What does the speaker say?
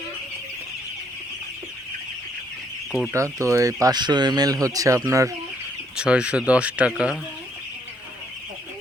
কৌটা। তো এই 500 ml হচ্ছে আপনার 610 টাকা।